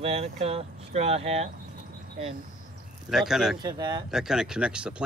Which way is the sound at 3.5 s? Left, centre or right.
Centre.